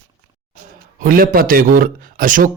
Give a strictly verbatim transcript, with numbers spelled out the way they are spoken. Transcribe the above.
Hulyappa Tegur, Ashok.